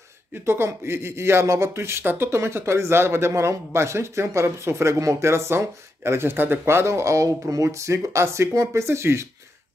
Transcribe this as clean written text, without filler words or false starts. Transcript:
E a nova Twist está totalmente atualizada, vai demorar bastante tempo para sofrer alguma alteração. Ela já está adequada ao ProMote 5, assim como a PCX.